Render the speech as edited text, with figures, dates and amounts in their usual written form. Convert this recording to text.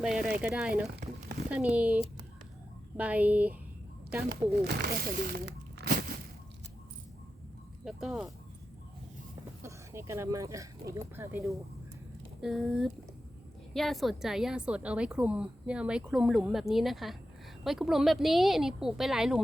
ใบอะไรก็ได้เนาะถ้ามี ใบ ก้ามปูก็จะดีนะ แล้วก็ ในกระมังอ่ะเดี๋ยวยกพาไปดู หญ้าสดจ้ะหญ้าสดเอาไว้คลุมเนี่ยเอาไว้คลุมหลุมแบบนี้นะคะ ไว้คลุมหลุมแบบนี้นี่ปลูกไปหลายหลุม